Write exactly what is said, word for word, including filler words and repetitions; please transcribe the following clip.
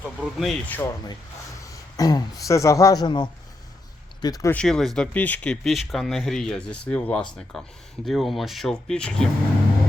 Брудний і чорний. Все загажено. Підключились до пічки, пічка не гріє, зі слів власника. Дивимося, що в пічці.